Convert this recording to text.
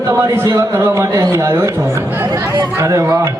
તમારી સેવા કરવા માટે અહીં આવ્યો છું. અરે વાહ.